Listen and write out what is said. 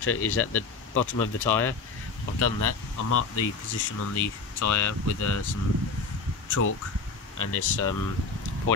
Is at the bottom of the tyre. I've done that. I marked the position on the tyre with some chalk and this.